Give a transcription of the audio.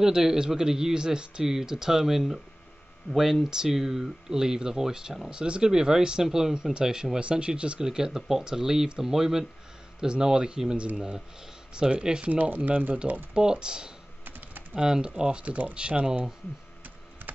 Going to do is we're going to use this to determine when to leave the voice channel. So this is going to be a very simple implementation. We're essentially just going to get the bot to leave the moment there's no other humans in there. So if not member.bot and after.channel.